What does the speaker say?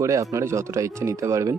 করে আপনারা যতটা ইচ্ছে নিতে পারবেন।